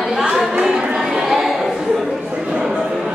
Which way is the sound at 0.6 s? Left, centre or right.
Centre.